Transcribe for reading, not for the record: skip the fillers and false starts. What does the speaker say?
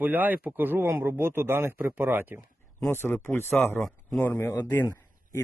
Поля і покажу вам роботу даних препаратів. Вносили Пульс Агро в нормі 1.